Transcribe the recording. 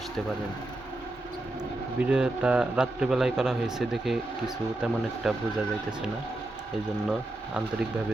আসতে পারেন। ভিডিওটা রাত্রিবেলায় করা হয়েছে দেখে কিছু তেমন একটা বোঝা যাইতেছে না, এই জন্য আন্তরিকভাবে।